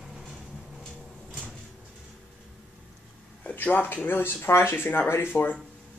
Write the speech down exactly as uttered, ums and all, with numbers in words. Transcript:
A drop can really surprise you if you're not ready for it.